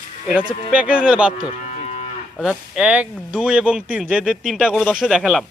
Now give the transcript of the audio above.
এটা হচ্ছে প্যাকেজ নিলে 72, অর্থাৎ 1, 2 এবং 3, যে তিনটা করে দর্শক দেখালাম।